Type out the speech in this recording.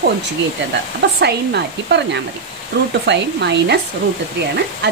Conjugate എന്താ? അപ്പോൾ sign മാറ്റി പറഞ്ഞാൽ മതി. √5 മൈനസ് √3 ആണ്.